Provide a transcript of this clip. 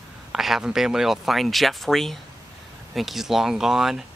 I haven't been able to find Jeffrey. I think he's long gone.